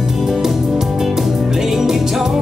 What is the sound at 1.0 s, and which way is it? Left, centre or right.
Music, centre.